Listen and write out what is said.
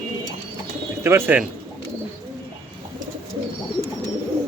দেখতে পাচ্ছেন?